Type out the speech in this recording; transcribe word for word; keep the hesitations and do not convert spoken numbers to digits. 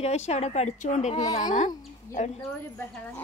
Hiroshi അവിടെ പഠിച്ചുകൊണ്ടിരുന്നതാണ്. എന്തോ ഒരു ബഹളം.